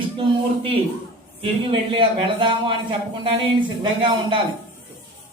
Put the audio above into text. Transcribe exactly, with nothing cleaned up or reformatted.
విష్ణుమూర్తి తిరిగి వెళ్ళి వెళదాము అని చెప్పకుండానే ఈయన సిద్ధంగా ఉండాలి.